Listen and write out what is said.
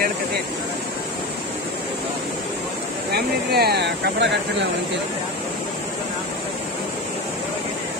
ಕತೆ ಫ್ಯಾಮಿಲಿ ಇದ್ರೆ ಕಪಡ ಕಟ್ತಿಲ್ಲ ಒಂದ್ಸರಿ.